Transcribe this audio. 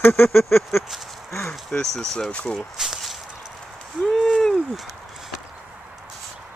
This is so cool. Woo!